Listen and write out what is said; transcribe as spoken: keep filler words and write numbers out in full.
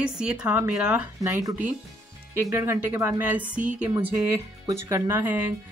ये था मेरा नाइट रूटीन। एक डेढ़ घंटे के बाद मैं आई सी कि मुझे कुछ करना है।